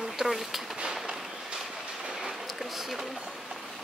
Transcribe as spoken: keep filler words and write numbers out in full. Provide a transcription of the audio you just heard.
Троллики. Красивые.